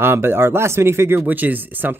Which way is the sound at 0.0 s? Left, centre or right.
Right.